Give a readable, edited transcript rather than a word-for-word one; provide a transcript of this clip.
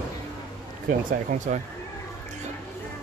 ເຄື່ອງໃຊ້ຂອງສອຍ.